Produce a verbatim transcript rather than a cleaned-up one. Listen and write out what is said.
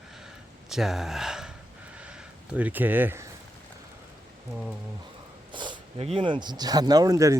자, 또 이렇게 어, 여기는 진짜 안 나오는 자리.